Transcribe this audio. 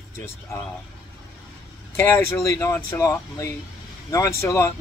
Just casually, nonchalantly